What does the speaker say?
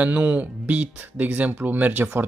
Nu Beat, de exemplu, merge foarte.